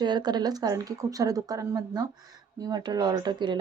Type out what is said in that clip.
Share करेलच, कारण की खूप साऱ्या दुकानांमधनं मी मटेरियल ऑर्डर केलेलं.